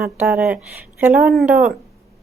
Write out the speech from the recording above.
ಮಾಡ್ತಾರೆ. ಕೆಲವೊಂದು.